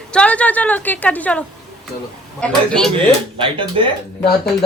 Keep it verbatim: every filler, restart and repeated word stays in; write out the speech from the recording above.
চলো চলো চলো, কেক কাটি, চলো। চলো। লাইটার দে।